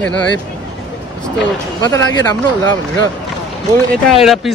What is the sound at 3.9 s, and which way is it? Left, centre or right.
Speech, centre.